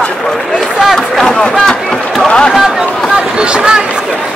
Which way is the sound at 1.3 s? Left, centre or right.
Centre.